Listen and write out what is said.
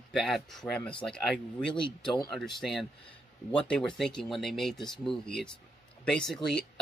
Bad premise. Like, I really don't understand what they were thinking when they made this movie. It's basically